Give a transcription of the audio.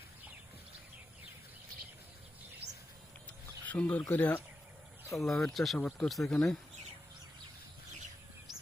সুন্দর করে লাউয়ের চাষাবাদ করছে এখানে।